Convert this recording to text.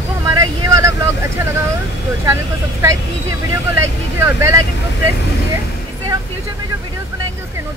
तो हमारा ये वाला व्लॉग अच्छा लगा हो तो चैनल को सब्सक्राइब कीजिए, वीडियो को लाइक कीजिए और बेल आइकन को प्रेस कीजिए। इससे हम फ्यूचर में जो वीडियोस बनाएंगे उसके।